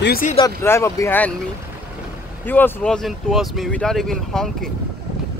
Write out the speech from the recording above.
You see that driver behind me? He was rushing towards me without even honking.